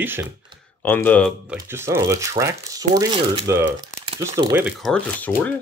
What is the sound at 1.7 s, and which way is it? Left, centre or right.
Speech, centre.